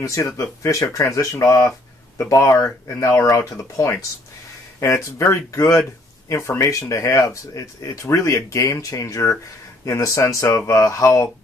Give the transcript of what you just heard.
You can see that the fish have transitioned off the bar and now are out to the points. And it's very good information to have. It's really a game changer in the sense of how